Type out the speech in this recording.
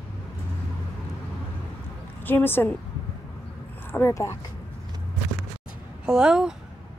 Jameson, I'll be right back. Hello?